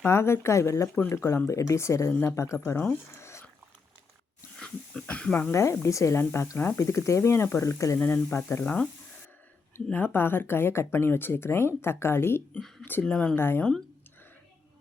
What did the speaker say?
பாகற்காய் வெள்ளைப்பூண்டு குழம்பு எப்படி செய்கிறதுன்னு தான் பார்க்க போகிறோம். வாங்க எப்படி செய்யலான்னு பார்க்கலாம். இப்போ இதுக்கு தேவையான பொருட்கள் என்னென்னு பார்த்துடலாம். நான் பாகற்காயை கட் பண்ணி வச்சுருக்கிறேன். தக்காளி, சின்ன வெங்காயம்,